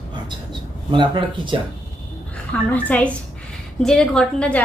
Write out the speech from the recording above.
আচ্ছা আচ্ছা, মানে আপনারা কি চান? আমরা চাই যে ঘটনা।